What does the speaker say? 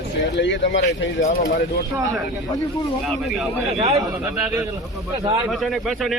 એટલે એ તમારે થઈ જાય. હાલો, મારે 150. 200 200.